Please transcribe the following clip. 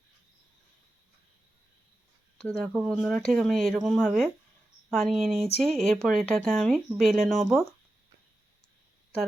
তো দেখো বন্ধুরা, ঠিক আমি এরকমভাবে বানিয়ে নিয়েছি। এরপর এটাকে আমি বেলে নেব। তার